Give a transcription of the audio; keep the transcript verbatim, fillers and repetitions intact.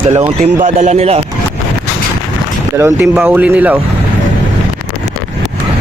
Dalawang timba dala nila, oh. Dalawang timba huli nila, oh.